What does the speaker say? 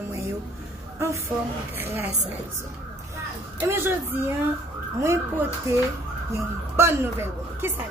Mwen yo anfòm gras a Dye. Ebyen jodi an, mwen pote yon bòn nouvèl pou nou. Kisa?